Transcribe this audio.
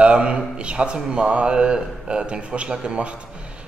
Ich hatte mal den Vorschlag gemacht,